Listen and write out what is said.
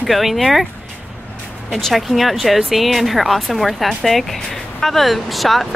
Going there and checking out Josie and her awesome work ethic. I have a shot.